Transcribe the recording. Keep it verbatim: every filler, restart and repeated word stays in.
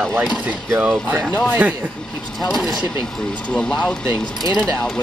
Like to go. I have no idea who keeps telling the shipping crews to allow things in and out.